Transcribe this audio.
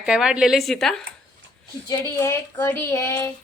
काय वाढलेले सीता? खिचडी आहे, कढी आहे.